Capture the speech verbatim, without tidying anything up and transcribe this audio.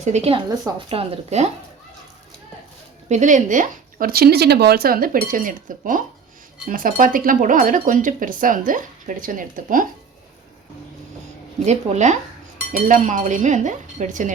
இதுக்கு நல்லா சாஃப்டாக வந்திருக்கு. இப்போ இதுலேருந்து ஒரு சின்ன சின்ன பால்ஸை வந்து பிடிச்சு வந்து எடுத்துப்போம். நம்ம சப்பாத்திக்கெலாம் போடுவோம், அதோட கொஞ்சம் பெருசாக வந்து பிடிச்சு வந்து எடுத்துப்போம். இதே போல் எல்லா மாவுலேயுமே வந்து பிடிச்சு வந்து.